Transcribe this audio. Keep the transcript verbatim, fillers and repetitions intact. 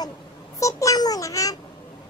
Sit lang muna, ha?